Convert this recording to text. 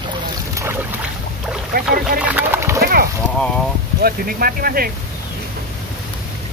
Wes, sorry, sorry kan mau. Oh. Wah, dinikmati, Mas.